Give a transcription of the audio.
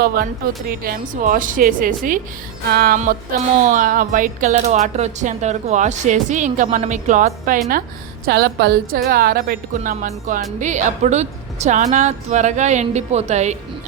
1 to 3 times wash చేసేసి మొత్తము white colour water వచ్చేంత వరకు వాష్ చేసి ఇంకా మనం ఈ క్లాత్ పైన చాలా పల్చగా ఆరబెట్టుకున్నాం అనుకో అండి, అప్పుడు చాలా త్వరగా ఎండిపోతాయి.